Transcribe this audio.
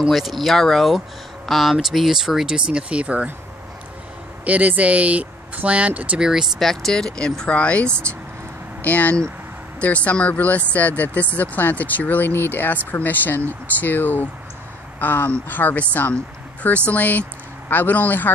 With yarrow to be used for reducing a fever. It is a plant to be respected and prized, and their some herbalists said that this is a plant that you really need to ask permission to harvest some. Personally, I would only harvest.